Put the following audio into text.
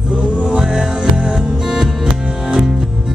For a while now.